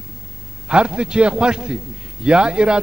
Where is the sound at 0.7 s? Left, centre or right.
Right.